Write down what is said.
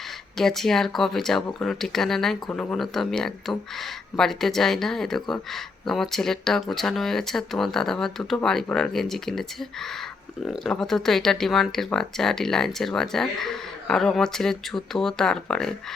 গেছি আর কবে যাব কোনো ঠিকানা নাই। কোনো কোনো তো আমি একদম বাড়িতে যাই না। এ দেখো আমার ছেলেরটা গোছানো হয়ে গেছে, আর তোমার দাদা ভাই দুটো বাড়ি পরার গেঞ্জি কিনেছে। আপাতত এটা ডিমান্ডের বাজার, রিলায়েন্সের বাজার। আরও আমার ছেলের জুতো, তারপরে।